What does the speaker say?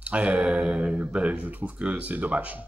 Ben, je trouve que c'est dommage.